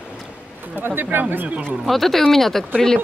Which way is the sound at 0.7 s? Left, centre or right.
Right.